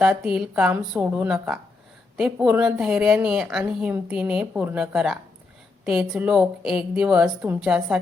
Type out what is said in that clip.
हातातील काम सोडू नका. ते पूर्ण धैर्याने आणि हिमतीने पूर्ण करा. तेच लोक एक दिवस तुमच्यासाठी.